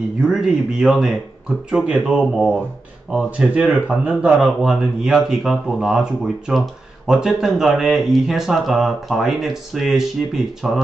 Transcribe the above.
윤리위원회 그쪽에도 뭐 제재를 받는다라고 하는 이야기가 또 나와주고 있죠. 어쨌든 간에 이 회사가 바이넥스의 CB 전환.